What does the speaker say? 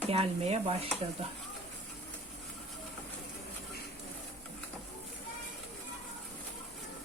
Gelmeye başladı.